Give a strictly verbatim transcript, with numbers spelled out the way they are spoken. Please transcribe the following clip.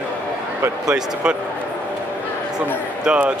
But place to put some duh.